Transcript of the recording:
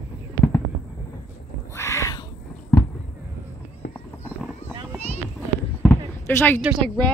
Wow. There's like red.